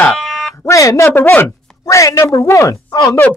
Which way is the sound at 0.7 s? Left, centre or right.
Left.